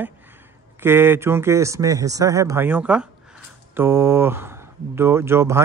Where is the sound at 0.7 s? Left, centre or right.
Centre.